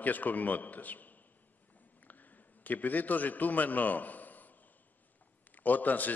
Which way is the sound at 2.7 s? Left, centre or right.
Left.